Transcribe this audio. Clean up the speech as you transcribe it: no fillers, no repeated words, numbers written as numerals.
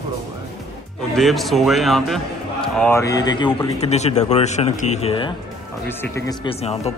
तो देव सो गए यहाँ पे। और ये देखिए ऊपर की कितनी सी डेकोरेशन की है। अभी सिटिंग स्पेस यहाँ तो।